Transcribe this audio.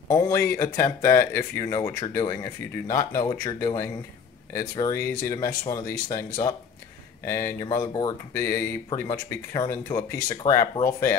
Only attempt that if you know what you're doing. If you do not know what you're doing, it's very easy to mess one of these things up, and your motherboard can be pretty much be turned into a piece of crap real fast.